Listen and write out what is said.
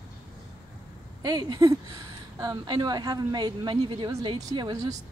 Hey! I know I haven't made many videos lately. I was just